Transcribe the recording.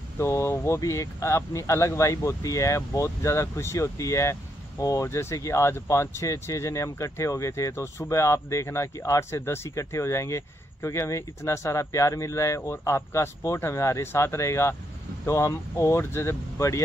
तो वो भी एक अपनी अलग वाइब होती है, बहुत ज़्यादा खुशी होती है। और जैसे कि आज 5-6 जने हम इकट्ठे हो गए थे, तो सुबह आप देखना कि 8 से 10 इकट्ठे हो जाएंगे, क्योंकि हमें इतना सारा प्यार मिल रहा है और आपका सपोर्ट हमारे साथ रहेगा तो हम और ज़्यादा बढ़िया।